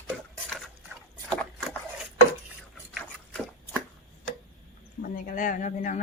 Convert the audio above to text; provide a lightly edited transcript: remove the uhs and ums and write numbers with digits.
มันนี้ก็แล้วเนาะพี่น้อง.